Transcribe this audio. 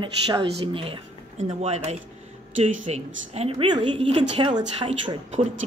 It shows in the way they do things. And it really, you can tell it's hatred. Put it